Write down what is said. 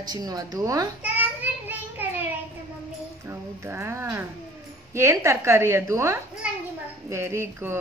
ಚಿನ್ನು ಅದು? ಹೌದಾ? ಏನ್ ತರಕಾರಿ ಅದು? Very good.